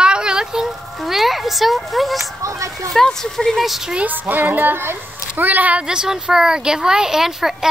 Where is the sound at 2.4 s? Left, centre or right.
Right.